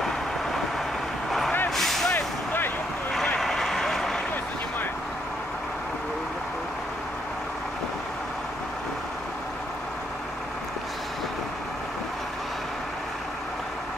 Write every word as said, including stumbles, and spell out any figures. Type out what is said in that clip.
Пускай приезжает сюда, ёб твою мать. Он хуйней занимает.